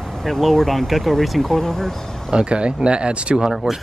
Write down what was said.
It lowered on Gecko Racing coilovers. Okay, and that adds 200 horsepower.